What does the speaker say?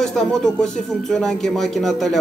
Questa moto così funziona anche macchina.